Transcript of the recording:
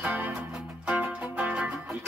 (no speech)